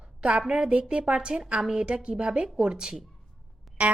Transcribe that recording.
তো আপনারা দেখতেই পারছেন আমি এটা কিভাবে করছি।